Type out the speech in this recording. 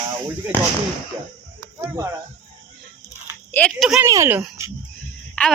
ওইদিকে যত ইচ্ছা। একটুখানি হলো। আবার।